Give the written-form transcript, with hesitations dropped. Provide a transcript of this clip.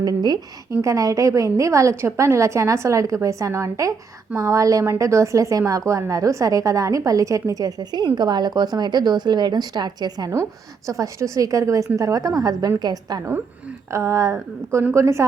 ఉండింది. ఇంకా నైట్ అయిపోయింది. వాళ్ళకి చెప్పాను ఇలా చనా సలాడ్కి వేసాను అంటే, మా వాళ్ళు ఏమంటే దోశలేసే మాకు అన్నారు. సరే కదా అని పల్లి చట్నీ చేసేసి ఇంకా వాళ్ళ కోసం అయితే దోశలు వేయడం స్టార్ట్ చేశాను. సో ఫస్ట్ శ్రీకర్కి వేసిన తర్వాత మా హస్బెండ్కి వేస్తాను. కొన్ని కొన్ని.